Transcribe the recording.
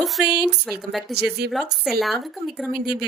Friends, welcome back to Jessy vlogs. എല്ലാവർക്കും വിക്രമിന്റെയും